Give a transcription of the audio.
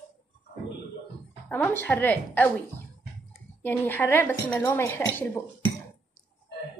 طعمها مش حراق قوي، يعني حراق بس ما اللي هو ما يحرقش البق.